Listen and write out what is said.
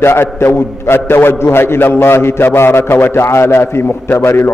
التوجه إلى الله تبارك وتعالى في مختبر.